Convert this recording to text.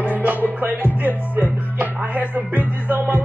Remember claiming Dipset. I had some bitches on my.